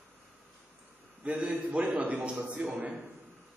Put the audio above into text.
Volete una dimostrazione?